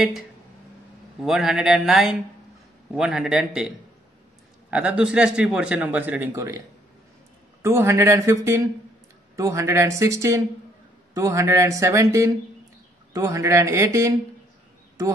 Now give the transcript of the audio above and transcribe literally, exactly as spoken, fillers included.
Eight one hundred and nine one hundred and ten. आता दुसऱ्या स्ट्रीपवरचे numbers reading करूया. Two hundred and fifteen, two hundred and sixteen, two hundred and seventeen, two hundred and eighteen.